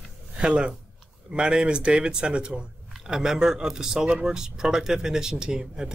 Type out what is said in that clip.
Hello, my name is David Senatore, a member of the SOLIDWORKS Product Definition Team at